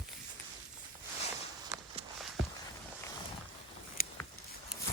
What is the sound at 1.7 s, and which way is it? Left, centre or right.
Walk, centre.